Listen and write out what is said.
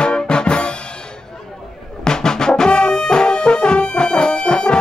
(no speech)